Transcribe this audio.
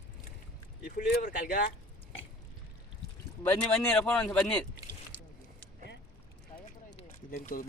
એ ફૂલી પર કાલગા. બંને બંને રફવાનું છે બંને. તો.